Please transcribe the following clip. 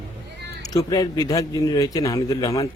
চোপড়ার বিধায়ক যিনি রয়েছেন হামিদুর রহমান,